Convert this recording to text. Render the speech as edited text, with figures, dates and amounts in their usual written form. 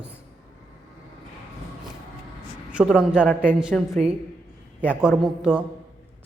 সুতরাং যারা tension free, একরমুক্ত।